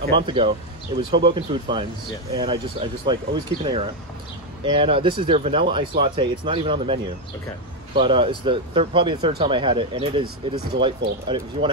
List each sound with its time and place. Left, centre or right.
0.1 s speech: centre